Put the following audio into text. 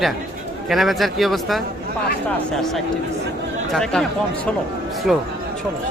কেনা বেচার কি অবস্থা? পাঁচটা আছে আর চারটে দিচ্ছি। চারটা। কম ষোলো। স্লো। 16।